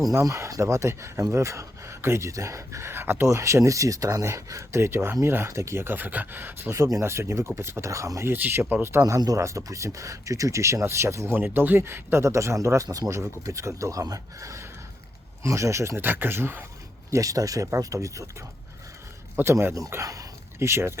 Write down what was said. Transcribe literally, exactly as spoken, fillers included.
Нам давати М В Ф кредити. А то ще не всі страны третього мира, такі як Африка, способні нас сьогодні викупити з потрохами. Є ще пару стран, Гондурас, допустим, чуть-чуть ще нас зараз вгонять в долги, і тоді даже Гондурас нас може викупити з долгами. Може, я щось не так кажу. Я вважаю, що я прав сто відсотків. Оце моя думка. І ще раз.